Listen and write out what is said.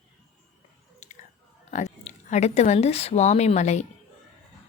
அடுத்து வந்து சுவாமிமலை.